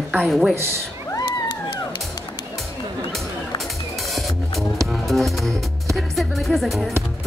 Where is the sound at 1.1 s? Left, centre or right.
Left.